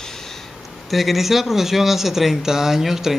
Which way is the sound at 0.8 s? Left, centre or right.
Centre.